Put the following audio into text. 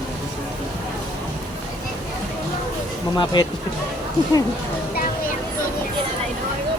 มาม่าเผ็ด กินอะไรด้วย